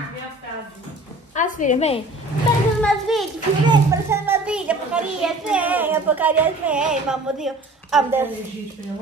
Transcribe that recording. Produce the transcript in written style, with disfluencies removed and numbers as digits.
As filhas, vem. Parecendo meus vídeos, vem, parecendo meus vídeos, porcarias, vem, porcarias, vem, mamãe. Ah, meu Deus.